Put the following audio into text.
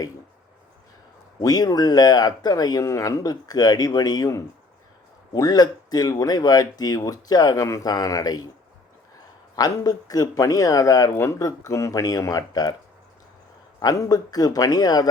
உயிருள்ள அத்தனையும் அன்புக்கு அடிபணியும். உள்ளத்தில் உனை வாழ்த்தி உற்சாகம் தான் அடையும். அன்புக்கு பணியாதார் ஒன்றுக்கும் பணிய மாட்டார். அன்புக்கு பணியாதார்.